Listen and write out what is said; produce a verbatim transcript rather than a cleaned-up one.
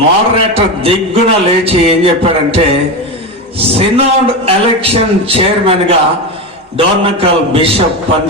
Moderator దిగ్గున లేచి ఏం చెప్పాడంటే, synod election chairman గా డోర్నకల్ బిషప్ పని.